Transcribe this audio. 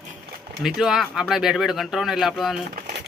મિત્રો, આ આપણા બેઠ બેઠ કંટ્રોલ એટલે આપણું.